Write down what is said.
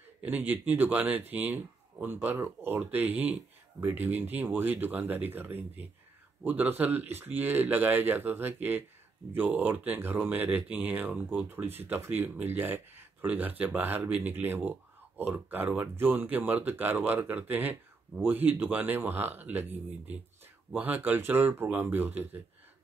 यानी जितनी दुकानें थीं उन पर औरतें ही बैठी हुई थीं, वही दुकानदारी कर रही थीं। वो दरअसल इसलिए लगाया जाता था कि जो औरतें घरों में रहती हैं उनको थोड़ी सी तफरीह मिल जाए, थोड़े घर से बाहर भी निकलें वो, और कारोबार जो उनके मर्द कारोबार करते हैं वही दुकानें वहाँ लगी हुई थी। वहाँ कल्चरल प्रोग्राम भी होते थे।